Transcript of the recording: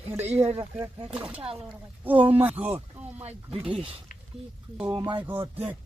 ইয়ে রাখ রাখ রাখ। Oh my God. Oh my God. Big fish. Oh my God, দেখ।